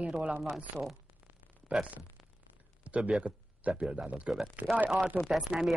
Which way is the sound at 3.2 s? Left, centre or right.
Right.